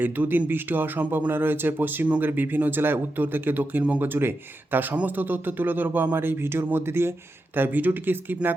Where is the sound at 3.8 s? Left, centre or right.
Right.